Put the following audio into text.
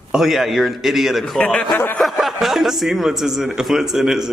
Oh yeah, you're an idiot o'clock. I've seen what's in his.